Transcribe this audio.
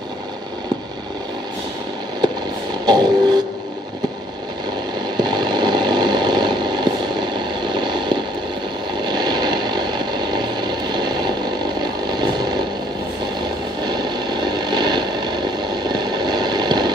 (no speech)